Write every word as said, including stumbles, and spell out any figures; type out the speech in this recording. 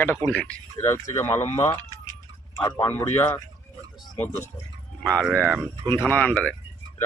এটা কোন ঘাট? এটা হচ্ছে গিয়ে মালম্বা আর পানবড়িয়া মধ্যস্থ। আর উম, কোন থানার আন্ডারে? এটা।